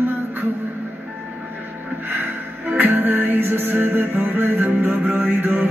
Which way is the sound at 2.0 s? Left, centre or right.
Right.